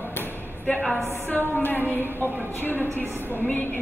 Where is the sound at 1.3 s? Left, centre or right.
Left.